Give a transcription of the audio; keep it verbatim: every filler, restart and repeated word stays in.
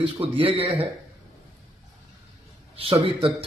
को दिए गए हैं। सभी तथ्य।